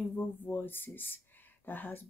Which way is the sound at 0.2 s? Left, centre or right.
Left.